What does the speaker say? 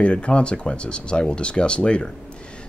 Consequences, as I will discuss later.